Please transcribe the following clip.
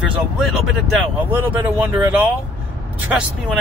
There's a little bit of doubt, a little bit of wonder at all, trust me when